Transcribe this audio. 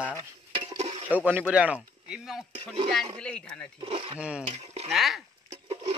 ସବୁ ପନିପରିବା ଆଣ। ଏଇ ଆଣିଥିଲେ ହେଇଥାନ୍ତା ଠିକ। ହୁଁ। ନା।